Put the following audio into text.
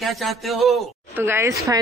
क्या चाहते हो? ତ ଗାଇସ୍,